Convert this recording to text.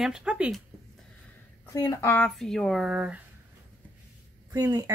Amped Puppy. Clean the